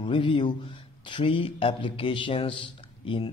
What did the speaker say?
Review three applications in